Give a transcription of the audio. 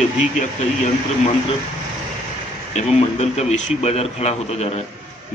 अधिक या कई यंत्र, मंत्र एवं मंडल का वैश्विक बाजार खड़ा होता जा रहा है।